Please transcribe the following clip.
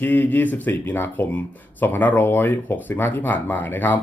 ที่ 24 มีนาคม 2565 ที่ผ่านมานะครับ